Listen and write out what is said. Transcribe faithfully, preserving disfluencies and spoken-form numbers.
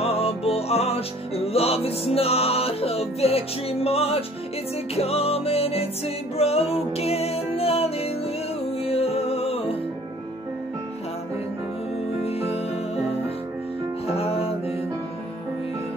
Marble arch. And love is not a victory march. It's a come and it's a broken hallelujah. Hallelujah. Hallelujah.